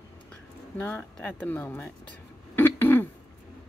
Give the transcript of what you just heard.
Not at the moment.